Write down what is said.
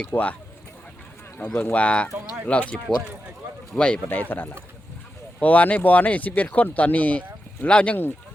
กว่า มาเบิ่งว่าเราสิปลด ไว้ปานใดเท่านั้นล่ะ เพราะว่าในบ่อใน 11 คนตอนนี้เรายัง